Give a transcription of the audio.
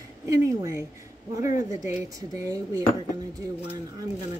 Anyway, water of the day today, we are going to do one I'm going to